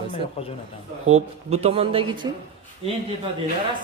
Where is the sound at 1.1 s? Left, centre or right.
Right.